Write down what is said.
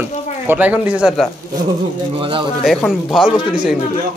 কটাৰীখন দিছে ছাৰ এটা, এখন ভাল বস্তু দিছে কিন্তু।